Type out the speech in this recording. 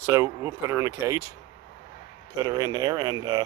So we'll put her in a cage, put her in there, and